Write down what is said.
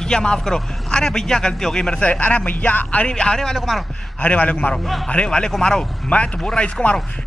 भैया माफ करो, अरे भैया गलती हो गई मेरे से, अरे भैया, अरे हरे वाले को मारो, हरे वाले को मारो, हरे वाले को मारो, मैं तो बोल रहा इसको मारो।